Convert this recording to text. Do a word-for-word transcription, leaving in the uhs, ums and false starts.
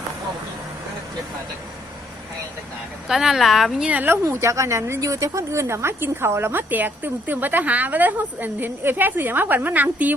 เก็บมาจาก ให้จากหนากัน ก็นั่นล่ะมีนั่นเราหูจักอันนั้นมันอยู่แต่คนอื่นน่ะมากินเขาวแล้วมาแตกตึมตึมว่าแต่หาว่าแต่เฮาอันเห็นเอ้ยแพ้ซื้อหยังมากันมานั่งตี